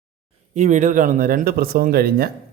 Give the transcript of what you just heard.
ഈ വീഡിയോയിൽ കാണുന്ന രണ്ട് പ്രസവം കഴിഞ്ഞ